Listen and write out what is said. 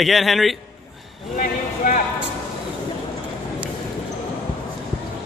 Again, Henry. Don't let him trap.